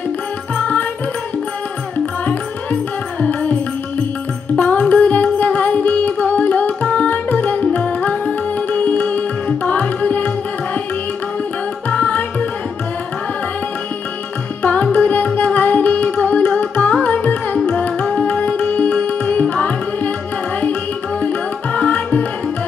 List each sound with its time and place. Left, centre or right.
2.2 s music: left
4.6 s music: left
9.7 s tabla: left
11.9 s tabla: left
14.6 s carnatic music: left
17.0 s music: left
21.2 s tabla: left